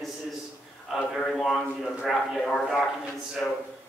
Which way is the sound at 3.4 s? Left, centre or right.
Left.